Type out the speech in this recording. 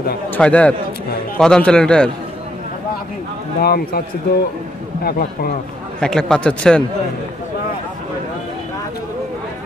6 দাঁত। কত দাম চালেন এটার? দাম চাচ্ছি তো 1 লাখ 5। 1 লাখ 5 চাচ্ছেন।